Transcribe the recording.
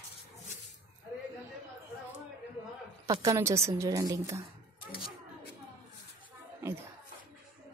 పక్క నుంచి వస్తుంది చూడండి. ఇంకా ఇది.